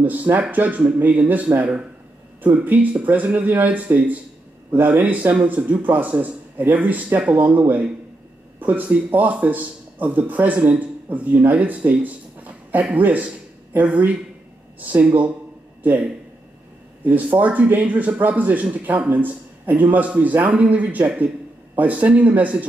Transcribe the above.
The snap judgment made in this matter to impeach the President of the United States without any semblance of due process at every step along the way puts the office of the President of the United States at risk every single day. It is far too dangerous a proposition to countenance, and you must resoundingly reject it by sending the message.